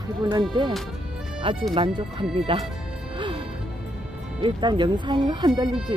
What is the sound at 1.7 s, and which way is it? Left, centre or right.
Speech, centre.